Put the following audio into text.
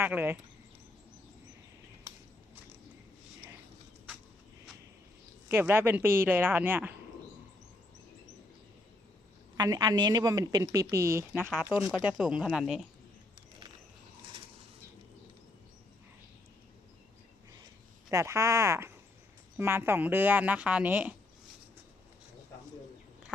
ากเลย เก็บได้เป็นปีเลยนะคะเนี่ย อันนี้นี่มันเป็นปีๆนะคะ ต้นก็จะสูงขนาดนี้ แต่ถ้าประมาณ2 เดือนนะคะนี้ 3 เดือน.